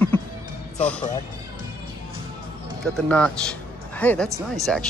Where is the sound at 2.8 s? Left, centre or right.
Centre.